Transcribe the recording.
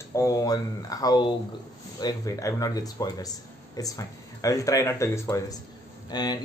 On how, like, wait, I will not get spoilers. It's fine. I will try not to give spoilers. And.